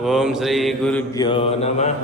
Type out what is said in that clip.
ఓం శ్రీ గురుభ్యో నమః.